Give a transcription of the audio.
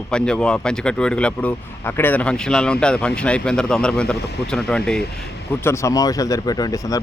పంచకట్టు వేడుకలప్పుడు అక్కడే ఏదైనా function hall ఉంటే అది ఫంక్షన్ అయిపోయిన తర్వాత అందరూ పోయిన తర్వాత కూర్చొని సమావేశాలు జరిపేటువంటి సందర్భం.